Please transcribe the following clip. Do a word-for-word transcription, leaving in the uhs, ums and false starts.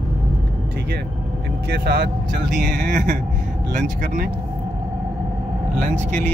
ठीक है, इनके साथ चल दिए हैं लंच करने। लंच के लिए।